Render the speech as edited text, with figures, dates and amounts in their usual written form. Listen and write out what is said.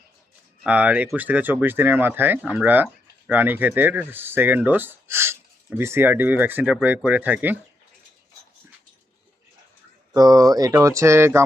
আর 21 থেকে 24 দিনের মাথায় আমরা রানীক্ষেতের second dose BCRDB ভ্যাকসিনটা প্রয়োগ করে থাকি। তো এটা হচ্ছে।